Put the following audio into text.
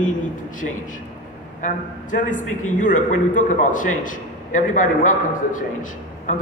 We need to change. And generally speaking, in Europe, when we talk about change, everybody welcomes the change. And